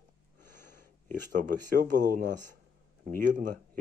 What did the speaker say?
И чтобы все было у нас мирно.